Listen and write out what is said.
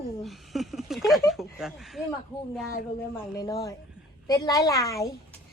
มีหมักหุ่งยายเบิ่งแม่หมักน้อยๆเป็นหลายๆ